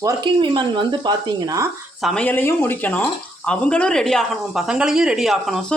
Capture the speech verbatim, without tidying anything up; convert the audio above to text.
Working women வந்து பார்த்தீங்கன்னா சமையலையும் முடிக்கணும், அவங்களும் ரெடி ஆகணும், பசங்களையும் ரெடி ஆக்கணும். ஸோ.